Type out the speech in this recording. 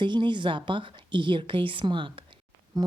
Сильний запах і гіркий смак.